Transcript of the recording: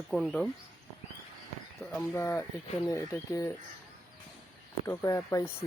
Condom. তো আমরা এখানে এটাকে টোকায়া পাইছি।